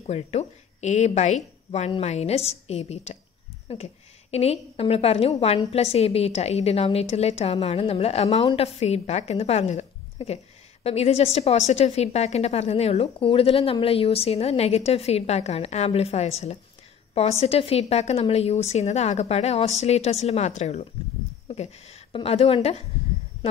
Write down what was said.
Equal to A by 1 minus A beta. Okay, ഇനി നമ്മൾ പറഞ്ഞു 1 plus A beta, ഈ ഡിനോമിനേറ്ററിലെ ടേമാണ് നമ്മൾ amount of feedback എന്ന് പറഞ്ഞത്. ഓക്കെ, അപ്പം ഇത് ജസ്റ്റ് പോസിറ്റീവ് ഫീഡ്ബാക്കിന്റെ പറഞ്ഞതേ ഉള്ളൂ. കൂടുതലും നമ്മൾ യൂസ് ചെയ്യുന്നത് നെഗറ്റീവ് ഫീഡ്ബാക്കാണ് ആംപ്ലിഫയേഴ്സിൽ. പോസിറ്റീവ് ഫീഡ്ബാക്ക് നമ്മൾ യൂസ് ചെയ്യുന്നത് ആകെപ്പാടെ ഓസിലേറ്റേഴ്സിൽ മാത്രമേ ഉള്ളൂ. ഓക്കെ, അപ്പം അതുകൊണ്ട്.